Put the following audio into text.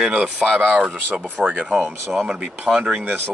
Another 5 hours or so before I get home, so I'm going to be pondering this a